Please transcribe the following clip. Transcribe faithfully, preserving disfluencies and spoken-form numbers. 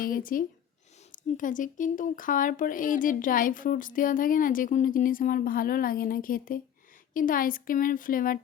গেছি। ঠিক আছে, কিন্তু খাওয়ার পর এই যে ড্রাই ফ্রুটস দেওয়া থাকে না, যে কোনো জিনিস আমার ভালো লাগে না খেতে, কিন্তু আইসক্রিমের ফ্লেভার।